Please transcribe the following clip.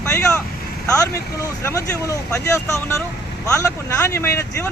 పైగా కార్మికులు, శ్రమజీవులు పనిచేస్తూ ఉన్నారు. వాళ్లకు నాణ్యమైన జీవన.